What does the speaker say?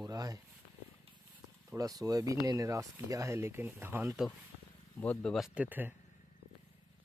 हो रहा है। थोड़ा सोयाबीन ने निराश किया है, लेकिन धान तो बहुत व्यवस्थित है।